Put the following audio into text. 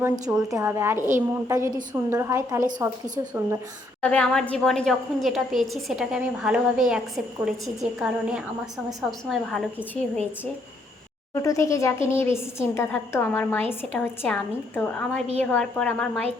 চলতে হবে। আর এই মনটা যদি সুন্দর হয় তাহলে সব কিছু সুন্দর। তবে আমার জীবনে যখন যেটা পেয়েছি সেটাকে আমি ভালোভাবেই অ্যাকসেপ্ট করেছি, যে কারণে আমার সঙ্গে সবসময় ভালো কিছুই হয়েছে। ছোটো থেকে যাকে নিয়ে বেশি চিন্তা থাকতো আমার মায়ের, সেটা হচ্ছে আমি। তো আমার বিয়ে হওয়ার পর আমার মায়ের।